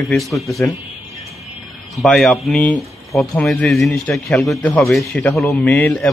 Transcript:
Face করতেছেন। ভাই, আপনি প্রথমে যে জিনিসটা খেয়াল করতে হবে সেটা হলো মেল।